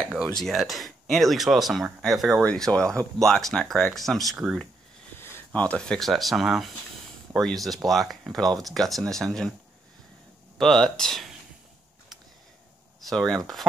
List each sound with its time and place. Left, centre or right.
0.3 s speech: centre
2.4 s speech: centre
5.5 s speech: centre
10.6 s speech: centre
13.1 s speech: centre